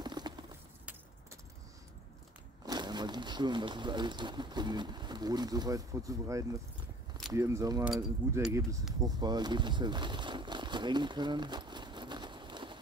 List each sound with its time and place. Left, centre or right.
0.0 s a sound: centre
2.6 s speech: centre
7.9 s speech: centre